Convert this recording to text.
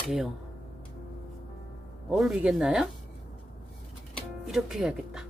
돼요. 어울리겠나요? 이렇게 해야겠다.